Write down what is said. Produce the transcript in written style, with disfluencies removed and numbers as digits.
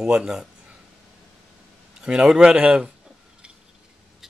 Whatnot. I mean, I would rather have.